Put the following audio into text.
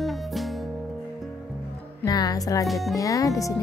Nah, selanjutnya di sini